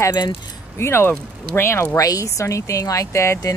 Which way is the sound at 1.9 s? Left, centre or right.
Left.